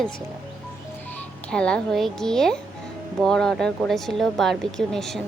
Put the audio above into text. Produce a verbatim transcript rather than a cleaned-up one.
খেলছিলাম। খেলা হয়ে গিয়ে বর অর্ডার করেছিল বারবিকিউ নেশন।